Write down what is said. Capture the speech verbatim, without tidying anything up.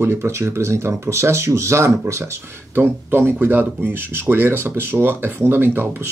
Escolher para te representar no processo e usar no processo. Então, tomem cuidado com isso. Escolher essa pessoa é fundamental para o